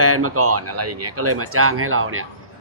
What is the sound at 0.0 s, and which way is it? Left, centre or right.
A man's voice, right.